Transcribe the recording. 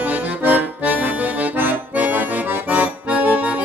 (no speech)